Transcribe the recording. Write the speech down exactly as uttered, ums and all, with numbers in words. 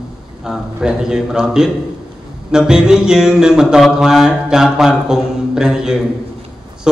ព្រះនៃយើងម្ដងទៀតនៅពេលនេះយើងនឹងបន្តថ្វាយការថ្វាយបង្គំព្រះនៃយើង។